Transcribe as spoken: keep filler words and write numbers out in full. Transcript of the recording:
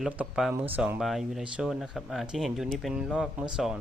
รอกตกปลามือสอง by วิไลโชตนะครับอ่าที่เห็นอยู่นี้เป็นรอกมือสอง